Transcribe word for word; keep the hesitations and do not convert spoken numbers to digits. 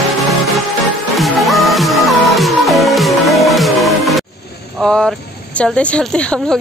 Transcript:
और चलते चलते हम लोग।